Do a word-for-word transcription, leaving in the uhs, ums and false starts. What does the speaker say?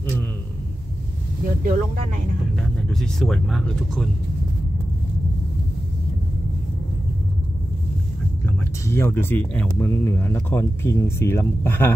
อืม เดี๋ยวเดี๋ยวลงด้านในนะคะ ตรงด้านในดูสิสวยมากเลยทุกคน เรามาเที่ยวดูสิแอวเมืองเหนือนครพิงค์ศรีลำปาง